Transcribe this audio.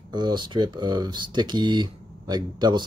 A little strip of sticky, like double.